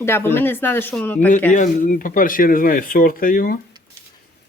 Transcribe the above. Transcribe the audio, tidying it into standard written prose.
Да, бо ми не знали, що воно таке. Ну, Я, по-перше, я не знаю сорта його.